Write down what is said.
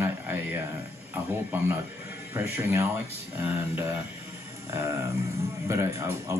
I hope I'm not pressuring Alex, and but I.